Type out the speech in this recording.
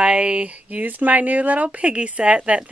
I used my new little piggy set that